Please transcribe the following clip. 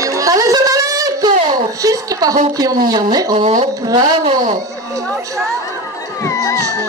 Ale za daleko! Wszystkie pachołki omijamy. O, brawo!